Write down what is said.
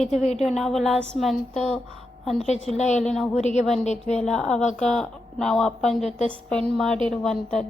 ಇದು ವಿಡಿಯೋ ನಾವು last month, ಅಂದರೆ ಜುಲೈಯಲ್ಲಿ ನಾವು ಊರಿಗೆ ಬಂದಿದ್ವಿ ಅಲ್ಲ, ಆವಾಗ ನಾವು ಅಪ್ಪನ ಜೊತೆ ಸ್ಪೆಂಡ್ ಮಾಡಿರುವಂಥದ್ದು.